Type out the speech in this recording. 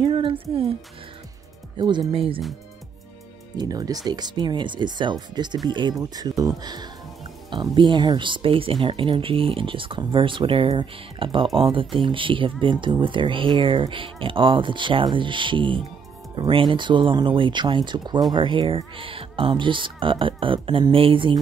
You know what I'm saying? It was amazing. You know, just the experience itself, just to be able to be in her space and her energy and just converse with her about all the things she have been through with her hair and all the challenges she ran into along the way trying to grow her hair. Just an amazing